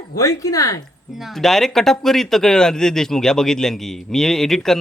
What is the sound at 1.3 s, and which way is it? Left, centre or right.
Speech, centre.